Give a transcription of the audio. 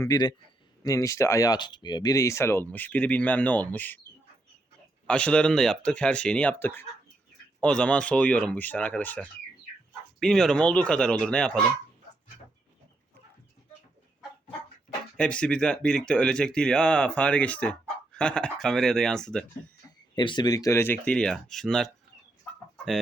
Birinin işte ayağı tutmuyor. Biri ishal olmuş. Biri bilmem ne olmuş. Aşılarını da yaptık. Her şeyini yaptık. O zaman soğuyorum bu işten arkadaşlar. Bilmiyorum, olduğu kadar olur. Ne yapalım? Hepsi birlikte ölecek değil ya. Aa, fare geçti. Kameraya da yansıdı. Hepsi birlikte ölecek değil ya. Şunlar.